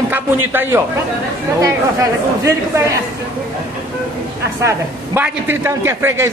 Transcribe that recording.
Tá bonito aí, ó. Cozida e assada. Mais de 30 anos que é freguês.